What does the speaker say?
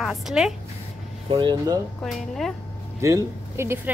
Parsley, coriander, coriander, dill. ఈ different.